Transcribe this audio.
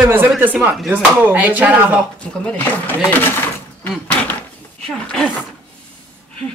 Bimeze bite se man? Icara aho. Mukomere sha.